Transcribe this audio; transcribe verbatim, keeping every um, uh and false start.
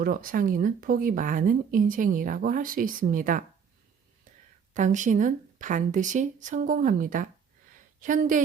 상인은 복이 많은 인생이라고 할 수 있습니다. 당신은 반드시 성공합니다. 현대.